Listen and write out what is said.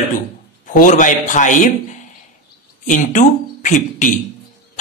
To 4 by 5 into 50।